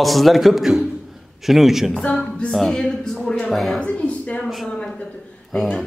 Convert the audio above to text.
Sizlar ko'p-ku. Shuning uchun. Bizga endi biz o'rganmaganmiz institutda ham, masalan, maktabda. Lekin.